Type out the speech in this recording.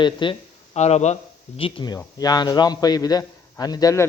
Araba gitmiyor. Yani rampayı bile hani derler.